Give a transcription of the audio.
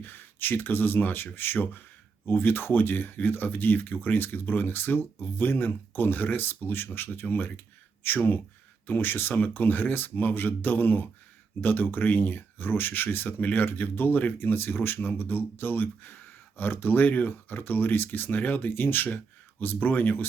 Чітко зазначив, що у відході від Авдіївки українських збройних сил винен Конгрес Сполучених Штатів Америки. Чому? Тому що саме Конгрес мав вже давно дати Україні гроші 60 мільярдів доларів, і на ці гроші нам би дали б артилерію, артилерійські снаряди, інше озброєння.